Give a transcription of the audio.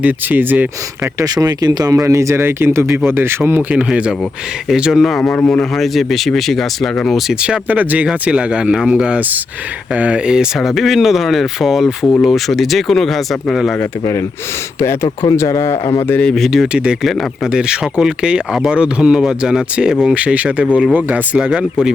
দিচ্ছি যে একটা সময় কিন্তু আমরা নিজেরাই কিন্তু বিপদের সম্মুখীন হয়ে যাব। এই জন্য আমার মনে হয় যে বেশি বেশি গাছ লাগানো উচিত। সে আপনারা যে গাছই লাগান, আম গাছ, এছাড়া বিভিন্ন ধরনের ফল ফুল ঔষধি যে কোনো গাছ আপনারা লাগাতে পারেন। তো এতক্ষণ যারা আমাদের এই ভিডিওটি দেখলেন আপনাদের সকলকেই আবারও ধন্যবাদ জানাচ্ছি এবং সেই সাথে বলবো গাছ লাগান, পরিবেশ।